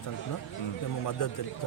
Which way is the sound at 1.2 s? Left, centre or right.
Left.